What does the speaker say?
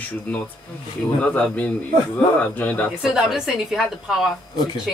Should not. He would not have been. He would not have joined that. So I'm just saying, if you had the power to change.